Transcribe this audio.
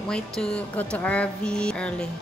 Wait to go to RV early.